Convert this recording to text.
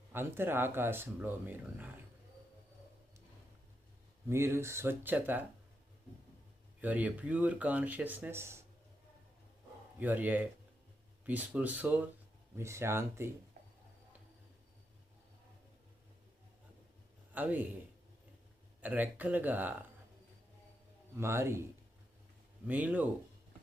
అంతర ఆకాశంలో మీరున్నారు. మీరు స్వచ్ఛత, you are a pure consciousness, you are a peaceful soul. మీ శాంతి అవి రెక్కలుగా మారి మీలో.